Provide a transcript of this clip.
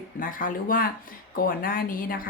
นะคะ หรือว่าก่อนหน้านี้นะคะ